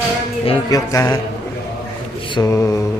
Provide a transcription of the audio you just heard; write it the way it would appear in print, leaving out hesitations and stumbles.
Thank you, Ka. So,